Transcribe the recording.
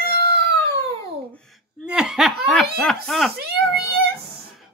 No! No! Are you serious?